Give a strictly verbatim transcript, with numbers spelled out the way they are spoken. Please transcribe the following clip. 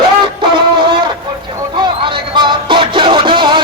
গর্জে ওঠো।